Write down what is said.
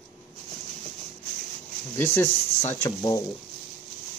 This is such a bowl.